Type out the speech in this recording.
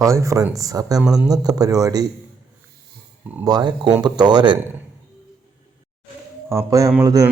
Hi friends, അപ്പോൾ നമ്മൾ ഇന്നത്തെ പരിപാടി വാഴക്കൂമ്പ് തോരൻ. അപ്പോൾ നമ്മളിത്.